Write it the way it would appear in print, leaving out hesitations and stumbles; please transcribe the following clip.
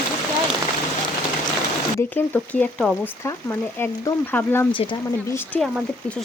দেখলেন তো কি একটা অবস্থা, মানে একদম ভাবলাম যেটা, মানে বৃষ্টি আমাদের পিছু।